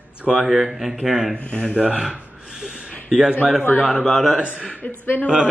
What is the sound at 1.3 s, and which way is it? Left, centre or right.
Speech, centre.